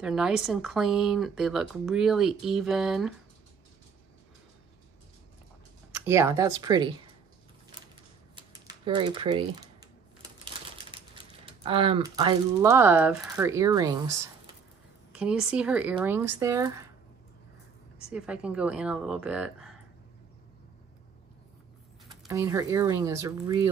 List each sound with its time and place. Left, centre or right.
0.0 s speech: centre
5.9 s speech: centre
8.4 s speech: centre
10.2 s typewriter: centre
11.4 s speech: centre
18.1 s speech: centre
22.2 s speech: centre